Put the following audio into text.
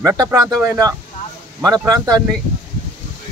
మెట్ట ప్రాంతమైన మన ప్రాంతాన్ని.